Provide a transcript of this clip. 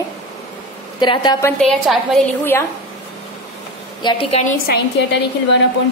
तर आता आपण ते या चार्टमध्ये लिहूया. या ठिकाणी साईन थिएटा देखील 1 अपॉन.